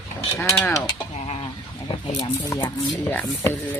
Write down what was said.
ข้าว จ้าแล้วก็ขยำขยำ ขยำไปเล